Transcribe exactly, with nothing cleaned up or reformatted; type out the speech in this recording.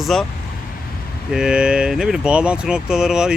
Ee, ne bileyim, bağlantı noktaları var.